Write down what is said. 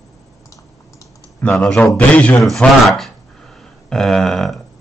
Nou, dan zal deze vaak